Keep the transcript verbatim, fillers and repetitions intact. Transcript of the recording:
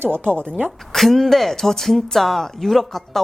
워터거든요. 근데 저 진짜 유럽 갔다.